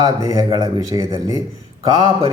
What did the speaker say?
ದೇಹಗಳ ವಿಷಯದಲ್ಲಿ.